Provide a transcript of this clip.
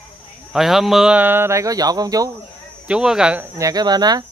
Hồi hôm mưa đây có giọt không chú? Chú ở gần nhà cái bên á.